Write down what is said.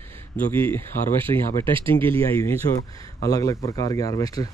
जो कि हार्वेस्टर यहाँ पे टेस्टिंग के लिए आई हुई है, जो अलग अलग प्रकार के हार्वेस्टर।